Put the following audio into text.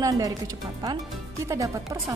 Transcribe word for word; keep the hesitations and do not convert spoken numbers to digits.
Dari kecepatan, kita dapat persamaan.